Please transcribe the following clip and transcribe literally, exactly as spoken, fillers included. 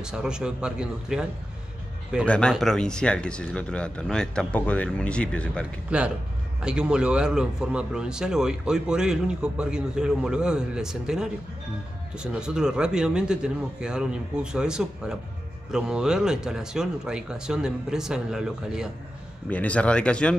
Desarrollo del parque industrial. Pero Porque además es provincial, que ese es el otro dato, no es tampoco del municipio ese parque. Claro, hay que homologarlo en forma provincial. Hoy, hoy por hoy el único parque industrial homologado es el de Centenario. Mm. Entonces nosotros rápidamente tenemos que dar un impulso a eso para promover la instalación y radicación de empresas en la localidad. Bien, esa radicación.